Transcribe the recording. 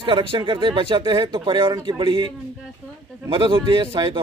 इसका रक्षण करते हैं, बचाते हैं, तो पर्यावरण की बड़ी ही मदद होती है, सहायता।